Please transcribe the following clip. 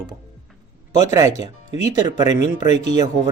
По-третє, вітер перемін, про який я говорив.